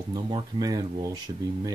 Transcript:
No more command rolls should be made.